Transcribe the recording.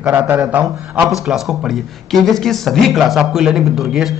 कराता रहता हूं, आप उस क्लास को पढ़िए। केवीएस की सभी क्लास आपको लर्निंग विद दुर्गेश।